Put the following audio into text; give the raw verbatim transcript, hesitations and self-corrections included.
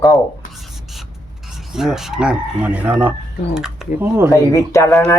เก้า เอองามมานี่แล้วเนาะ เก้าเจ็ด โอ้ ใส่วิจารณ